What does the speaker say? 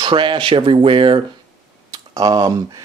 Trash everywhere.